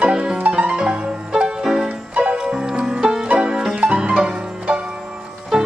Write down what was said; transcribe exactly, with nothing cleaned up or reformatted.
(no speech)